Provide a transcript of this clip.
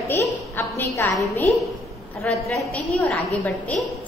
अपने कार्य में रत रहते हैं और आगे बढ़ते।